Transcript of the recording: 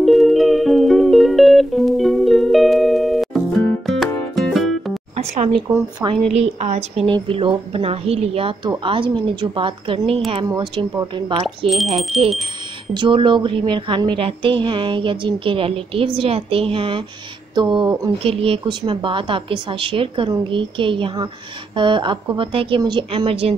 अस्सलाम वालेकुम। फाइनली आज मैंने व्लॉग बना ही लिया। तो आज मैंने जो बात करनी है, मोस्ट इम्पोर्टेंट बात ये है कि जो लोग रहीम यार ख़ान में रहते हैं या जिनके रिलेटिव्स रहते हैं, तो उनके लिए कुछ मैं बात आपके साथ शेयर करूंगी कि यहाँ आपको पता है कि मुझे इमरजेंसी।